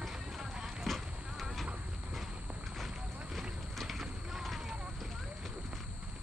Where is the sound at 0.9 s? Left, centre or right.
Centre.